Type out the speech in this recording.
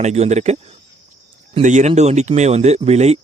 விற்பனைக்கு வந்திருக்கு. இந்த இரண்டு வண்டிக்குமே வந்து விலை